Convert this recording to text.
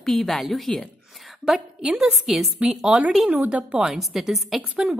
P value here. But in this case, we already know the points, that is x1,